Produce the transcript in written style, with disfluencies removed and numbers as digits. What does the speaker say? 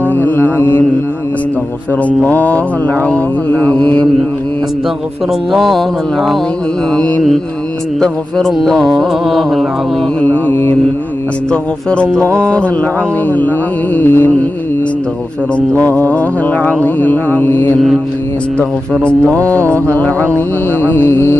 أستغفر الله العظيم، أستغفر الله العظيم، أستغفر الله العظيم، أستغفر الله العظيم، أستغفر الله العظيم، أستغفر الله العظيم.